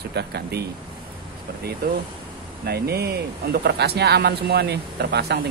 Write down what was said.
Sudah ganti seperti itu. Nah, ini untuk kerkasnya aman semua nih, terpasang.